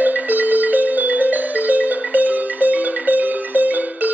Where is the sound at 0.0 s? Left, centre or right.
Right.